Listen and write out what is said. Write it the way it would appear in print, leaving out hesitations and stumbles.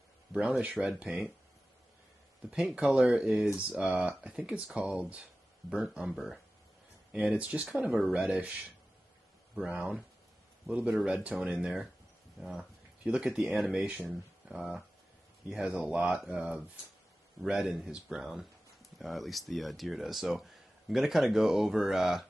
Brownish red paint. The paint color is, I think it's called burnt umber, and it's just kind of a reddish brown, a little bit of red tone in there. If you look at the animation, he has a lot of red in his brown, at least the deer does. So I'm going to kind of go over